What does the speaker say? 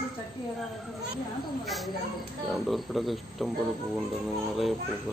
Ground ഓർക്കിഡൊക്കെ ഇഷ്ടം പോലെ പൂവുണ്ട്, നിറയെ പൂക്കൾ.